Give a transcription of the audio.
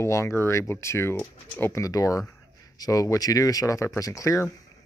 Longer able to open the door. So what you do is start off by pressing clear.